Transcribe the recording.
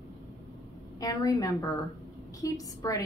And remember, keep spreading.